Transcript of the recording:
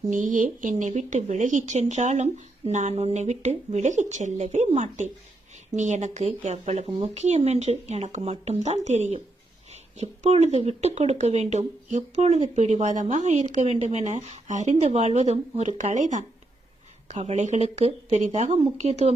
நீயே என்னை விட்டு விலகிச் சென்றாலும் நான் உன்னை விட்டு விலகிச் செல்லவே மாட்டேன். நீ எனக்கு எவ்வளவு முக்கியம் என்று எனக்கு மட்டும்தான் தெரியும். எப்பொழுது விட்டு கொடுக்க வேண்டும், எப்பொழுது பிடிவாதமாக இருக்க வேண்டும் என அறிந்து வாழ்வதும் ஒரு கலைதான். கவலைகளுக்கு பெரிதாக முக்கியத்துவம்.